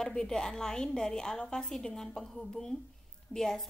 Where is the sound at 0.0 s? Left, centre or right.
Centre.